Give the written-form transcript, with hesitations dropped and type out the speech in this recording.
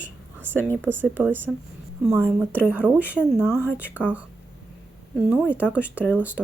Самі посипалися. Маємо три груші на гачках. Ну і також три листочки.